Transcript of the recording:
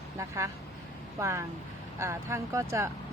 นะคะ วาง ท่านก็จะ